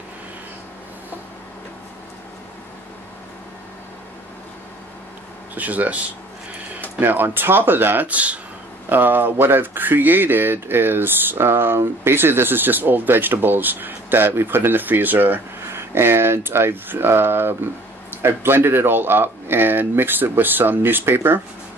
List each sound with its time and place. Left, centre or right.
5.5 s speech: right
7.0 s speech: right
15.6 s speech: right